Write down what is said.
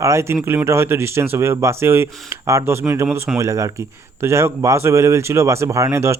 2.5-3 kilometre হয়তো distance হবে। বাসে ওই 8-10 মিনিটের মতো সময় লাগে আর কি। তো যাই হোক, বাস অ্যাভেলেবেল ছিল, বাসে ভাড়া নেয় 10।